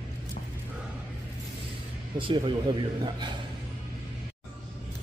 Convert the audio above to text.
Let's see if I go heavier than that.